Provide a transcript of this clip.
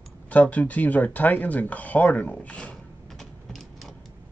Top two teams are Titans and Cardinals.